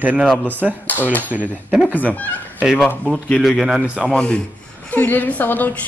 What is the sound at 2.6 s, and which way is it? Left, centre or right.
A man's voice, centre.